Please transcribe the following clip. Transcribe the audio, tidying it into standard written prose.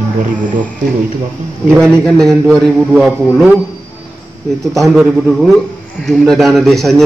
2020 itu Bapak? Dibandingkan dengan 2020, itu tahun 2020 jumlah dana desanya